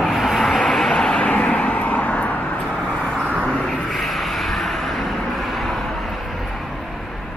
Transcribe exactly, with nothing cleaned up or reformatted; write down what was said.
(no speech)